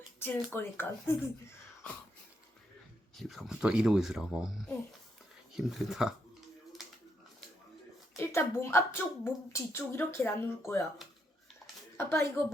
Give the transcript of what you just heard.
찍을 거니까. 13분 또 이러고 있으라고. 응. 힘들다. 일단 몸 앞쪽, 몸 뒤쪽 이렇게 나눌 거야. 아빠 이거.